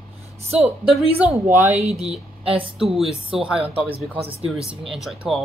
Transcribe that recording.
So the reason why the S2 is so high on top is because it's still receiving Android 12.